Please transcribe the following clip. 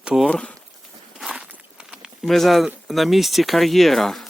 Торф. Ми на місці кар'єра.